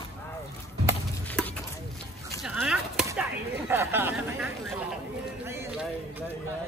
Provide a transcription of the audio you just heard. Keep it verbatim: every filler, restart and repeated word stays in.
Chạy.